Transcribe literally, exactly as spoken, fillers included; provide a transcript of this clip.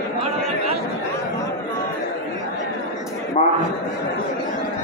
మా.